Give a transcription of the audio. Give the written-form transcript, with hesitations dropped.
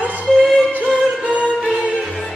Și ciorbobii.